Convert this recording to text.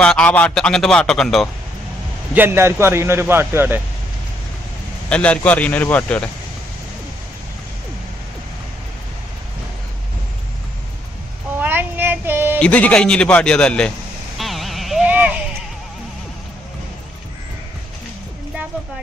ആ പാട്ട്, അങ്ങനത്തെ പാട്ടൊക്കെ ഉണ്ടോ? ഇജ്ജ് എല്ലാവർക്കും അറിയണ ഒരു പാട്ട് പാടെ. എല്ലാവർക്കും അറിയണ ഒരു പാട്ട് പാടെ. ഇത് ഇജ്ജ് കഴിഞ്ഞില് പാടിയതല്ലേ? എന്താ?